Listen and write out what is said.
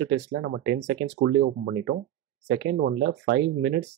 டெஸ்ட்டில் நம்ம 10 செகண்ட்ஸ்குள்ளேயே ஓப்பன் பண்ணிட்டோம். செகண்ட் ஒனில் 5 மினிட்ஸ்.